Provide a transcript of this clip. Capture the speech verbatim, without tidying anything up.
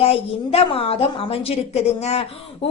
இந்த மாதம் அமைஞ்சிருக்குதுங்க.